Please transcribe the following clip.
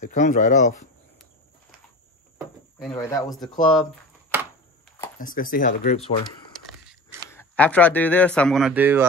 It comes right off. Anyway, that was the club. Let's go see how the groups were. After I do this, I'm gonna do